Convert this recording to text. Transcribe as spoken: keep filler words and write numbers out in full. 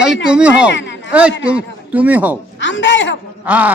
তাহলে তুমি হও, এই তুমি তুমি হও। আমরাই হব। হ্যাঁ।